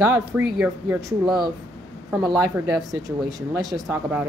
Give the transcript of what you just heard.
God freed your true love from a life or death situation. Let's just talk about it.